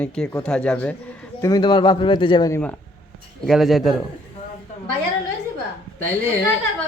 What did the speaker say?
কে কোথায় যাবে? তুমি তোমার বাপের বাড়িতে যাবে নি মা? গেলে যাইতে পারো। বাইরে লই যাবা। তাইলে।